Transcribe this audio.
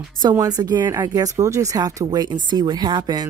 So once again, I guess we'll just have to wait and see what happens.